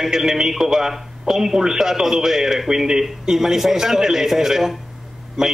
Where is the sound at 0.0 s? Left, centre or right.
Centre.